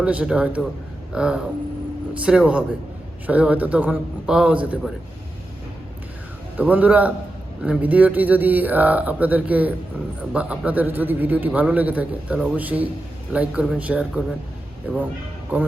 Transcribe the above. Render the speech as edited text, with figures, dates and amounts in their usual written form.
সেটা হয়তো শ্রেয় হবে, হয়তো তখন পাওয়াও যেতে পারে। তো বন্ধুরা, ভিডিওটি যদি আপনাদের যদি ভিডিওটি ভালো লেগে থাকে তাহলে অবশ্যই লাইক করবেন, শেয়ার করবেন এবং কমেন্ট।